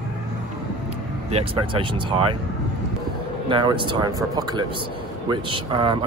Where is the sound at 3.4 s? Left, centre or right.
Centre.